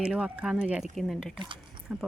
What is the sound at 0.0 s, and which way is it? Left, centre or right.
Speech, right.